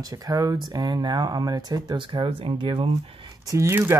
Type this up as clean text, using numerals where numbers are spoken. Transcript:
Of codes, and now I'm going to take those codes and give them to you guys.